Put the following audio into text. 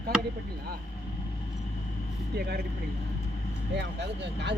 Car ready பண்ணிட்டீங்களா? குட்டியை car ready பண்ணிட்டீங்களா? ஏய், அவன் காது.